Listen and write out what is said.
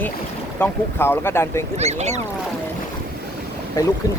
ต้องคุกเข่าแล้วก็ดันตัวเองขึ้นอย่างนี้ ไปลุกขึ้น